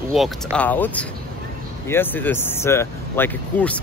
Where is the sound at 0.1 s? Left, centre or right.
Centre.